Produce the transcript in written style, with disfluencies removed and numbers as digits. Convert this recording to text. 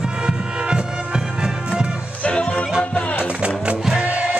Se deu vueltas.